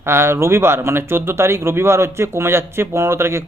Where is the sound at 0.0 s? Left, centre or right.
Right.